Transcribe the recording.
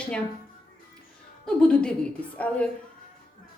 Ну, буду дивитись, але.